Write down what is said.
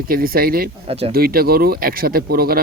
KG সাইডে। আচ্ছা। দুইটা গরু একসাথে প্রোগ্রাম।